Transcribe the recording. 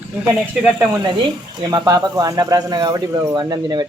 ఇంకా నెక్స్ట్ ఘట్టం ఉన్నది. ఇక మా పాపకు అన్నప్రాసన కాబట్టి ఇప్పుడు అన్నం తినబెట్టాలి.